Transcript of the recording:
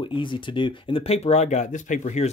Easy to do. And the paper I got, this paper here is